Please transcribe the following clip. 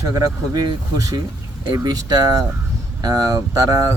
কৃষকেরা খুবই খুশি এই বীজটা। তারা।